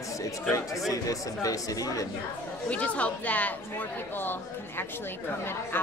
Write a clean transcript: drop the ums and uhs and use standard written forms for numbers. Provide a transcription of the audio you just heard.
It's great to see this in Bay City, and we just hope that more people can actually come out.